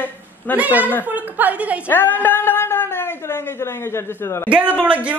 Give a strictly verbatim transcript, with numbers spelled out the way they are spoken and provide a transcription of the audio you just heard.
എന്നാ ഞാൻ full പകുതി കഴിച്ചു. ഏ, വേണ്ട വേണ്ട വേണ്ട വേണ്ട, ഞാൻ കഴിച്ചോളാം, ഞാൻ കഴിച്ചോളാം, ഞാൻ കഴിച്ചോളാം, അഡ്ജസ്റ്റ് ചെയ്തോളാം. ഗൈസ്, അപ്പോൾ നമ്മളെ.